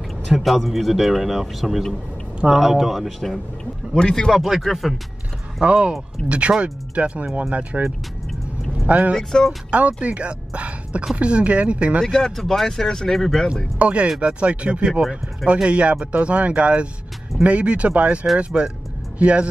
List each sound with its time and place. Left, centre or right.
0.3 s a man's voice: centre
4.3 s a man's voice: centre
5.6 s speech: centre
9.1 s speech: centre
9.7 s speech: right
12.0 s speech: centre
13.7 s speech: right